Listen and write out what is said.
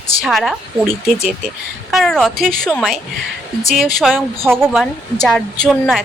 ছাড়া পুরীতে যেতে, কারণ রথের সময় যে স্বয়ং ভগবান, যার জন্য।